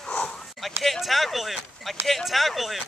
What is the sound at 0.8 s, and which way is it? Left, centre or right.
Speech, centre.